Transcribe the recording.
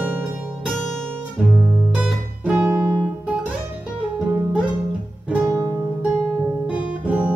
(no speech)